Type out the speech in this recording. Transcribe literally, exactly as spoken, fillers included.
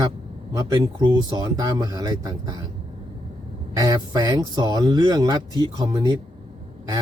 มาเป็นครูสอนตามมหาลัยต่างๆ แอบแฝงสอนเรื่องลัทธิคอมมิวนิสต์